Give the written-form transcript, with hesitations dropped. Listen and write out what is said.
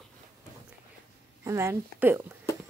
And then boom.